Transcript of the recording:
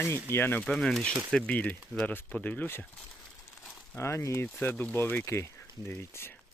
Я не впевнений, що це білі. Зараз подивлюся. А ні, це дубовики. Дивіться.